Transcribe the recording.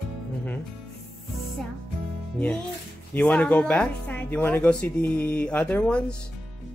So. Yeah. You want to go back? Do you want to go see the other ones?